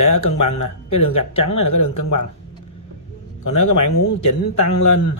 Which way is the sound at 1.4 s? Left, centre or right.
Left.